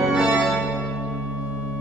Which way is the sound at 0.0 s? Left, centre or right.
Centre.